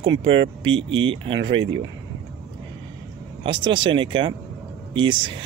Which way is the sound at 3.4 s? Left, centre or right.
Right.